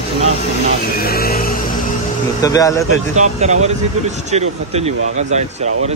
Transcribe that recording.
ناست یم، ناست یم. نو ته بیا هلته stop ته راورسېدلو چې چېرې ختلي وو، هغه ځای ته چې.